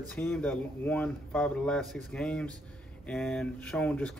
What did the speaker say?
A team that won 5 of the last 6 games and shown just